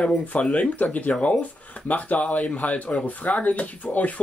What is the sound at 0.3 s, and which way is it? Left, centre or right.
Speech, left.